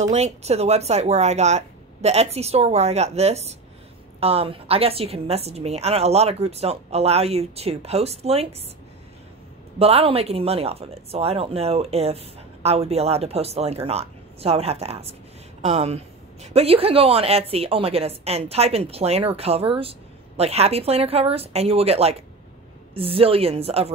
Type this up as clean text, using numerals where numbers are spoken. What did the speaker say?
The link to the website where I got the Etsy store where I got this. I guess you can message me. I don't, a lot of groups don't allow you to post links, but I don't make any money off of it. So I don't know if I would be allowed to post the link or not. So I would have to ask. But you can go on Etsy, oh my goodness, and type in planner covers, like Happy Planner covers, and you will get like zillions of